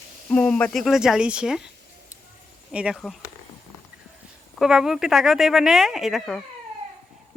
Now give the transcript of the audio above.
মোমবাতিগুলো জ্বালিয়েছে। এই দেখো, কো বাবু একটু তাকাও তো এখানে। এই দেখো।